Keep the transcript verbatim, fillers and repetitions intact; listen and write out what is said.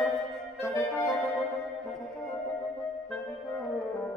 (no speech)